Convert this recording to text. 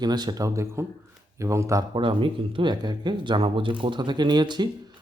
কিনা সেটাও দেখুন, এবং তারপরে আমি কিন্তু একে একে জানাবো যে কোথা থেকে নিয়েছি।